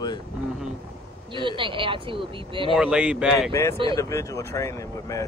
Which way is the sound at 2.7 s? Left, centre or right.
Centre.